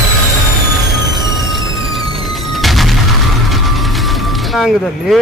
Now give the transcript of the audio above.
ಜನಾಂಗದಲ್ಲಿ.